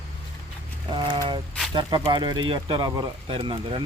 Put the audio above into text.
ചിരട്ടപ്പാൽ വരെ ഈ ഒറ്റ റബ്ബർ തരുന്നുണ്ട്.